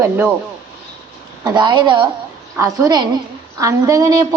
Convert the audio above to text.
അല്ലോ. അതായത് അസുരൻ അന്തകനെ.